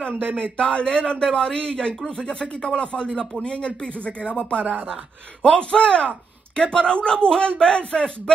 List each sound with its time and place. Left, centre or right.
0.1 s a man's voice: right
0.4 s a man's voice: left
4.6 s speech: right
5.6 s a man's voice: left